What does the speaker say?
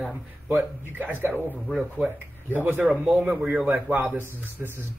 But you guys got over real quick. Yeah. But was there a moment where you're like, wow, this is